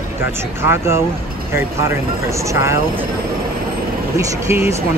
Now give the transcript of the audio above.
Got Chicago, Harry Potter and the Cursed Child, Alicia Keys, one